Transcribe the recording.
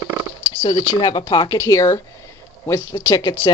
so that you have a pocket here with the tickets.